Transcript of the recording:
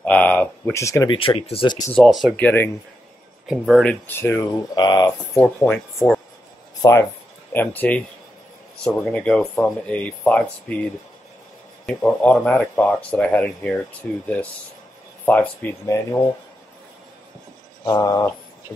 Which is going to be tricky because this is also getting converted to 4.45 MT. So we're going to go from a 5-speed or automatic box that I had in here to this 5-speed manual.